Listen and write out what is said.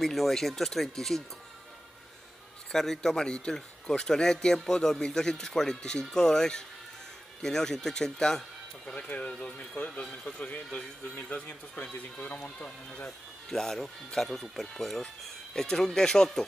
1935. Carrito amarillito, costó en ese tiempo $2.245. Tiene 280. Recuerda que 2.245 era un montón en esa época. Claro, un carro súper poderoso. Este es un DeSoto.